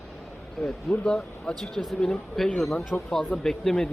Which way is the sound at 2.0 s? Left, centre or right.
Centre.